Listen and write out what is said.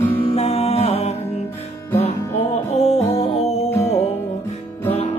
นานว่าโอโอ ว่า